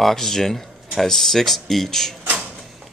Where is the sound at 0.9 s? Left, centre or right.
Centre.